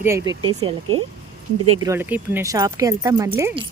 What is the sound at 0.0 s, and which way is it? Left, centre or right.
Speech, centre.